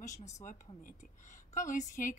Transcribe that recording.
Imaš na svojoj planeti. Kao Louise Hay.